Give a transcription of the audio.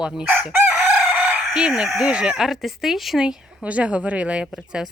Повністю. Півник дуже артистичний, вже говорила я про це.